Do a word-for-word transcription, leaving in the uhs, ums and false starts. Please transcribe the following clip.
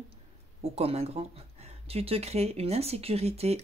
ou comme un grand, tu te crées une insécurité.